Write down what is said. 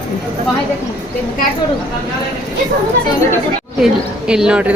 ಇಲ್ಲಿ ನೋಡ್ರಿ.